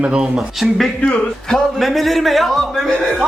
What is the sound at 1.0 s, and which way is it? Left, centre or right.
Speech, centre.